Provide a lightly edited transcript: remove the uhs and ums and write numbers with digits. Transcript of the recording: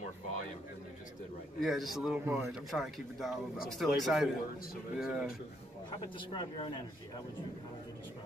More volume than you just did right now. Yeah, just a little more. I'm trying to keep it down. I'm still excited. Words, yeah. How about describe your own energy? How would you describe?